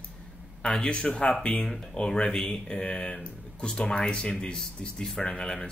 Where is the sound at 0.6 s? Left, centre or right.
Left.